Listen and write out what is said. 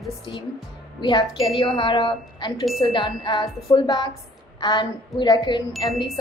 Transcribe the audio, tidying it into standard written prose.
This team. We have Kelly O'Hara and Crystal Dunn as the fullbacks, and we reckon Emily